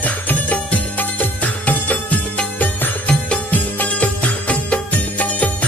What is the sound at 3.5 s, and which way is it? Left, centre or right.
Music, left.